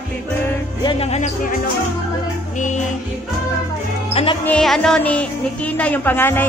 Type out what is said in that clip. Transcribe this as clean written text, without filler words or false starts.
Yan ang anak ni Kina, yung panganay.